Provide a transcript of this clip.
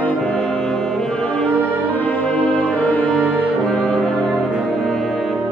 (no speech)